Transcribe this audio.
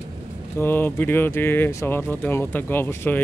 তো ভিডিওটি সবার প্রতি অনুরোধ থাকবে অবশ্যই।